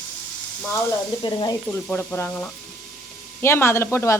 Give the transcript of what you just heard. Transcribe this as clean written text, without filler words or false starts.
மாவில் வந்து பெருங்காயத்தூள் போட போகிறாங்களாம். ஏம்மா அதில் போட்டு?